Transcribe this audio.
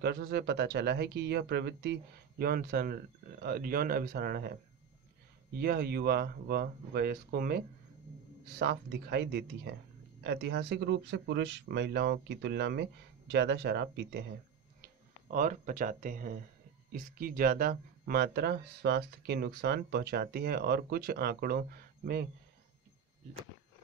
निष्कर्षों से पता चला है कि यह प्रवृत्ति यौन अभिसरण है। यह युवा व वयस्कों में साफ दिखाई देती है। ऐतिहासिक रूप से पुरुष महिलाओं की तुलना में ज़्यादा शराब पीते हैं और पचाते हैं। इसकी ज़्यादा मात्रा स्वास्थ्य के नुकसान पहुंचाती है और कुछ आंकड़ों में।